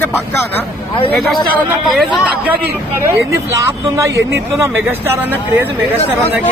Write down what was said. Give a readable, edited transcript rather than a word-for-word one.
పక్కానా megastar అన్న craze తగ్గది. ఎన్ని ఫ్లాప్లు ఉన్నా ఎన్ని ఇట్లున్నా మెగాస్టార్ అన్న క్రేజ్ మెగాస్టార్ అన్న.